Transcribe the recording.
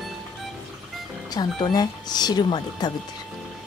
ちゃんとね、汁まで食べてる。